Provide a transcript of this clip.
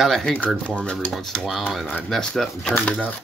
Got a hankering for them every once in a while, and I messed up and turned it up.